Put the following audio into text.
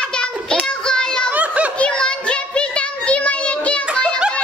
के गलौ कि मान्छे पिटाम कि मैले के गलौ।